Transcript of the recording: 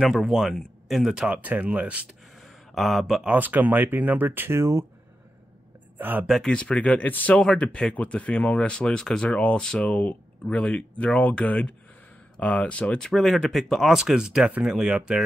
Number 1 in the top 10 list. But Asuka might be number 2. Becky's pretty good. It's so hard to pick with the female wrestlers because they're all so really, they're all good. So it's really hard to pick, but Asuka's definitely up there.